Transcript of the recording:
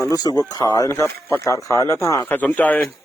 รู้สึกว่าขายนะครับ ประกาศขายแล้วถ้าหากใครสนใจ